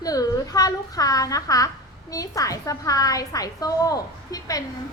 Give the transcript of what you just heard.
หรือถ้าลูกค้านะคะ มีสายสะพายสายโซ่ที่เป็น